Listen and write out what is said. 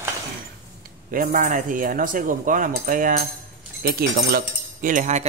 VM3 này thì nó sẽ gồm có là một cái kìm cộng lực với lại hai.